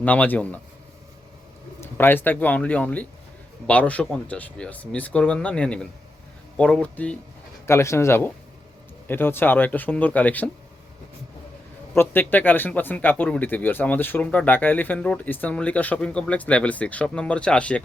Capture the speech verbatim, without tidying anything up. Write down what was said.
নামাজি ওন্না। প্রাইস থাকবে অনলি অনলি বারোশো পঞ্চাশ ভিউয়ার্স, মিস করবেন না, নিয়ে নেবেন। পরবর্তী কালেকশনে যাব। এটা হচ্ছে আরও একটা সুন্দর কালেকশন। প্রত্যেকটা কালেকশন পাচ্ছেন কাপড় বিডিতে ভিউয়ার্স। আমাদের শোরুমটা Dhaka elephant road, eastern Mallika shopping complex, level six, shop number হচ্ছে আশি।